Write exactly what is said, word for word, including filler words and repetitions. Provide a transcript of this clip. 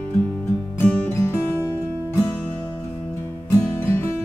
(no speech)